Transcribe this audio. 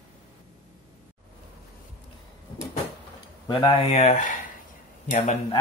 Bữa nay nhà mình.